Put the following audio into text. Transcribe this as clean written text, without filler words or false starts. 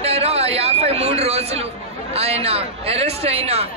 53 రోజులు ఆయన అరెస్ట్ అయిన.